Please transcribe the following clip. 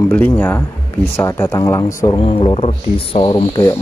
Membelinya bisa datang langsung lur di showroom Doyok.